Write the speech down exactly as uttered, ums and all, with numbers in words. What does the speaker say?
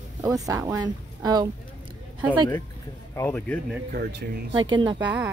Oh, what's that one? Oh, has like Oh, Nick, all the good Nick cartoons. Like in the back.